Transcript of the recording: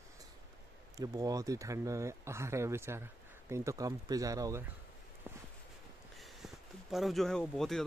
ये बहुत ही ठंड में आ रहा है बेचारा, कहीं तो काम पे जा रहा होगा। तो बर्फ़ जो है वो बहुत ही ज़्यादा।